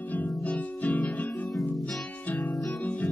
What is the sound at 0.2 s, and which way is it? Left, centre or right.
Music, centre.